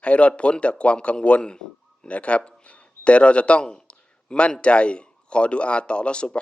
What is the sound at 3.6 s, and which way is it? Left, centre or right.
Speech, left.